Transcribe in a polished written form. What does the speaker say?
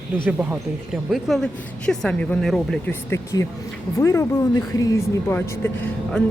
Дуже багато їх прям виклали. Ще самі вони роблять ось такі вироби у них різні, бачите.